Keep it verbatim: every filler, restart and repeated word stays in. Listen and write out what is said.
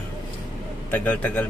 Tagal-tagal.